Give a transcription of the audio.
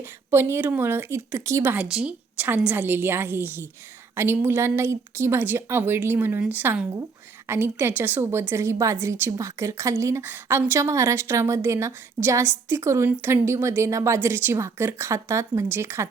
पनीरमुळं इतकी भाजी छान झालेली आहे ही आणि मुलांना इतकी भाजी आवडली म्हणून सांगू. आणि त्याच्यासोबत जर ही बाजरीची भाकर खाल्ली ना, आमच्या महाराष्ट्रामध्ये ना जास्ती करून थंडीमध्ये ना बाजरीची भाकर खातात म्हणजे खातात.